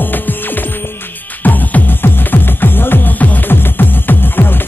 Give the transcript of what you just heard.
I know you don't smoke weed. I know.